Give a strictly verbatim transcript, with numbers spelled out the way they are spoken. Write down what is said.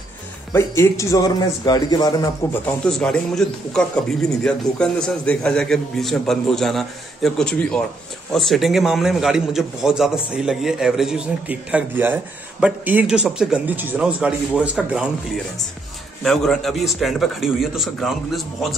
भाई एक चीज़ अगर मैं इस गाड़ी के बारे में आपको बताऊं तो इस गाड़ी ने मुझे धोखा कभी भी नहीं दिया। धोखा in the sense देखा जाए कि अभी बीच में बंद हो जाना या कुछ भी और। और सेटिंग के मामले में गाड़ी मुझे बहुत ज़्यादा सही लगी है, एवरेज उसने ठीक ठाक दिया है। बट एक जो सबसे गंदी चीज़ है ना उस गाड़ी की, वो है इसका ग्राउंड क्लियरेंस। मैं वो अभी स्टैंड पर खड़ी हुई है तो उसका ग्राउंड क्लियरेंस बहुत।